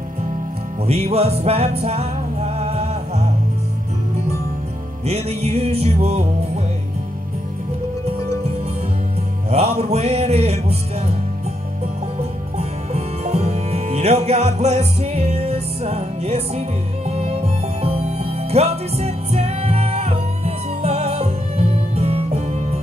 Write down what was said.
Well, he was baptized in the usual way. Oh, but when it was done, you know, God blessed his son. Yes, he did. 'Cause he set down his love.